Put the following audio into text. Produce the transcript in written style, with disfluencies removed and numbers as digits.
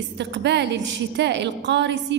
استقبال الشتاء القارس.